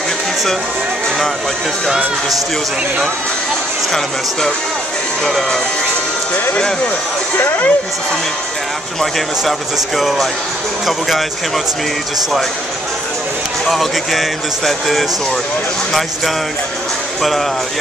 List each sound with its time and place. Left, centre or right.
7.3 s speech: left
9.0 s speech: centre
13.7 s speech: centre